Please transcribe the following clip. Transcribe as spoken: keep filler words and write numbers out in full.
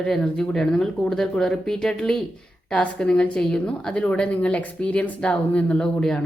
Energy കൂടിയാണ്. നിങ്ങൾ കൂടുതൽ കൂടുതൽ റിപ്പീറ്റഡ്ലി ടാസ്ക് നിങ്ങൾ ചെയ്യുന്നു, അതിലൂടെ നിങ്ങൾ എക്സ്പീരിയൻസ്ഡ് ആവുന്നു എന്നുള്ളത് കൂടിയാണ്.